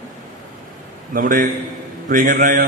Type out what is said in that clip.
നമ്മുടെ പ്രിയങ്കരനായ.